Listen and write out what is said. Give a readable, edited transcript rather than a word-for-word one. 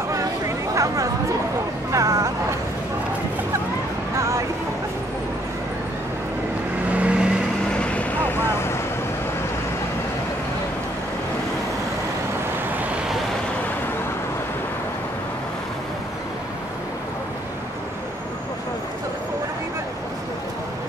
One of the 3D cameras and someone thought, nah. Aye. Oh wow. Forward a wee bit.